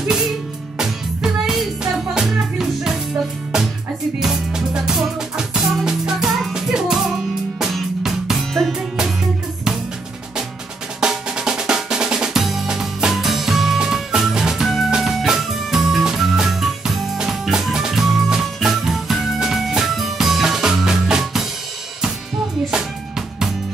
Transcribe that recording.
Сценарист орфографию жестов, а тебе по закону осталось сказать всего только несколько слов. Помнишь?